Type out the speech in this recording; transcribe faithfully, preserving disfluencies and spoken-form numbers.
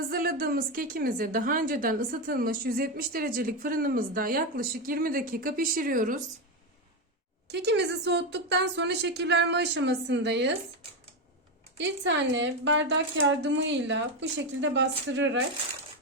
Hazırladığımız kekimizi daha önceden ısıtılmış yüz yetmiş derecelik fırınımızda yaklaşık yirmi dakika pişiriyoruz. Kekimizi soğuttuktan sonra şekil verme aşamasındayız. Bir tane bardak yardımıyla bu şekilde bastırarak